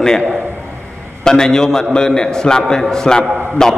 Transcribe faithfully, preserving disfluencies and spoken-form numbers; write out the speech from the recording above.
នាក់ ប៉ុន្តែញោមអត់មើលអ្នកស្លាប់ទេ ស្លាប់ដប់។